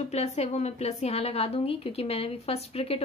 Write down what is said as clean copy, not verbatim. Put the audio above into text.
जो प्लस है वो मैं प्लस यहाँ लगा दूंगी क्योंकि मैंने अभी फर्स्ट ब्रैकेट।